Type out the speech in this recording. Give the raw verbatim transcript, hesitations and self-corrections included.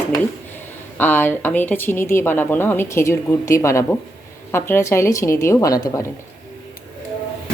Milk. আর আমি এটা চিনি দিয়ে বানাবো না, আমি খেজুর গুড় দিয়ে বানাবো। আপনারা চাইলে চিনি দিয়েও বানাতে পারেন।